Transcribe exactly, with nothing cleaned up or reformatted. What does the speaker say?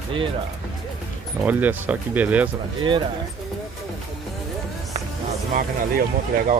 Olha só que beleza. As máquinas ali, é muito legal.